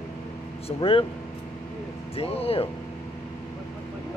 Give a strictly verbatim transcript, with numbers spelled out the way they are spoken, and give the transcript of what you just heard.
Some rim? Damn.